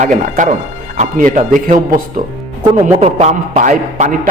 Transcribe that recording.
লাগে না, কারণ আপনি এটা দেখে অভ্যস্ত। কোনো motor pump, pipe, পানির।